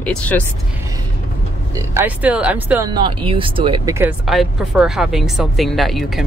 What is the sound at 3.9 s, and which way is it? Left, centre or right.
Speech, centre.